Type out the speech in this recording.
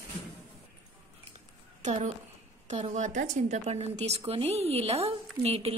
తరువాత చింతపండును తీసుకొని ఇలా నీటిలో.